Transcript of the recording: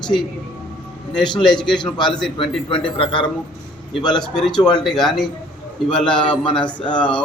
National education policy 2020 ప్రకారము ఇవాళ spirituality కానీ, ఇవాళ మన